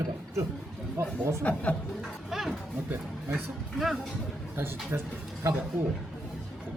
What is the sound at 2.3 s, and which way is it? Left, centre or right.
Speech, centre.